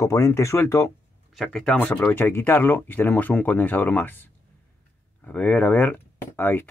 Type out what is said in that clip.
Componente suelto, ya que estamos, a aprovechar y quitarlo. Y tenemos un condensador más. A ver, a ver, ahí está.